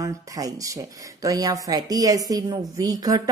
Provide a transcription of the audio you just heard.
થાય છે. તો અહીંયા ફેટી એસિડનું વિઘટન.